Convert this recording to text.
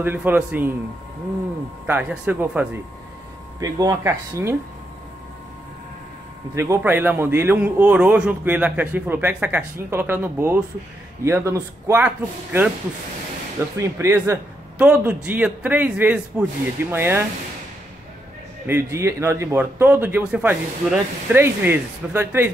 Ele falou assim, tá, já sei o que eu vou fazer. Pegou uma caixinha, entregou pra ele na mão dele, orou junto com ele na caixinha, falou, pega essa caixinha, coloca ela no bolso e anda nos quatro cantos da sua empresa todo dia, 3 vezes por dia, de manhã, meio-dia e na hora de ir embora. Todo dia você faz isso durante 3 meses. No final de 3